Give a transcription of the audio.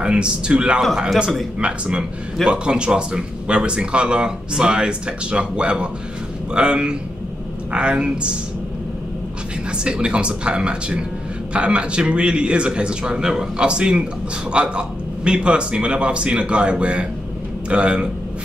Patterns, two loud patterns, definitely. Maximum. Yeah. But contrast them, whether it's in color, size, texture, whatever. And I think that's it when it comes to pattern matching. Pattern matching really is a case of trial and error. I've seen, me personally, whenever I've seen a guy wear